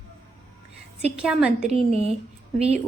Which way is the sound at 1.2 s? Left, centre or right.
Centre.